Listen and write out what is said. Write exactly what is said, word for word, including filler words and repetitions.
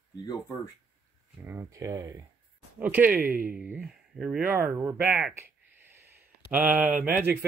You go first. Okay. Okay, here we are. We're back. Uh, Magic